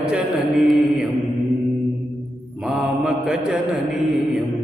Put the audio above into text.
ಜನನೀಯಂ ಮಾಮಕ ಜನನೀಯಂ.